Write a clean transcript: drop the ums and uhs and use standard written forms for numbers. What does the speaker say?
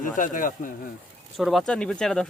ছোট বাচ্চা, নিপিল চেহারা।